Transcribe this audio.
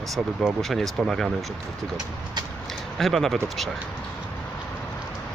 Osoby, bo ogłoszenie jest ponawiane już od 2 tygodni. A chyba nawet od 3.